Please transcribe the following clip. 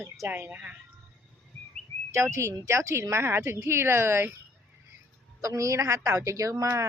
สนใจนะคะ เจ้าถิ่นเจ้าถิ่นมาหาถึงที่เลย ตรงนี้นะคะ เต่าจะเยอะมาก